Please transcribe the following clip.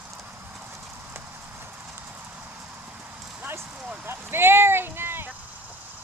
Nice form. That was very nice.